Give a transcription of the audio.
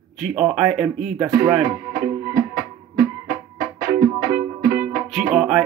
Grime, that's grime. Grime.